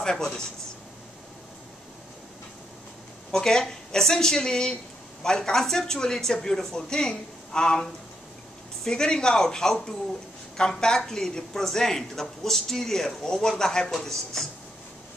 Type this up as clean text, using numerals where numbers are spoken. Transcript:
Hypothesis. Okay, essentially, while conceptually it's a beautiful thing, figuring out how to compactly represent the posterior over the hypothesis.